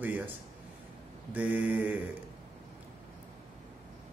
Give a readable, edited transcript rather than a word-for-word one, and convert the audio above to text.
Días de